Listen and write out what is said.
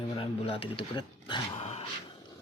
Maraming bulate dito, kret.